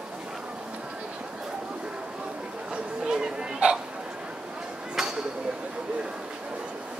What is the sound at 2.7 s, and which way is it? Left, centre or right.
Chatter, centre.